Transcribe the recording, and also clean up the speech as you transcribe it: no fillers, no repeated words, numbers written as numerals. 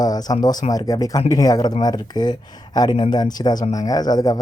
சந்தோஷமாக இருக்குது, அப்படியே கண்டினியூ ஆகிறது மாதிரி இருக்குது அப்படின்னு வந்து அன்ஷிதா சொன்னாங்க. ஸோ அதுக்கப்புறம்.